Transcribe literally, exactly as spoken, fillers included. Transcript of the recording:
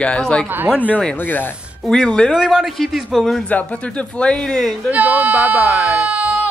Guys, oh, like one million, look at that. We literally want to keep these balloons up, but they're deflating. They're no! going bye-bye.